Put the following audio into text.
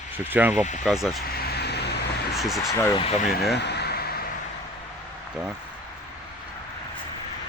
Jeszcze chciałem Wam pokazać, już się zaczynają kamienie. Tak.